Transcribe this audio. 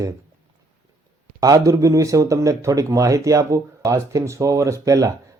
આ દૂરબીન વિશે હું તમને થોડીક માહિતી આપું. આજથી 100 વર્ષ પહેલા.